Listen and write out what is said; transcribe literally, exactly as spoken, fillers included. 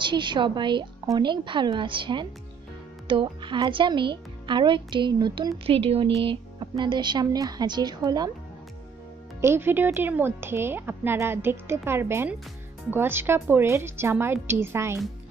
সবাই অনেক ভালো আছেন। তো আজ আমি আরও একটি নতুন ভিডিও নিয়ে আপনাদের সামনে হাজির হলাম। এই ভিডিওটির মধ্যে আপনারা দেখতে পারবেন গজ কাপড়ের জামার ডিজাইন।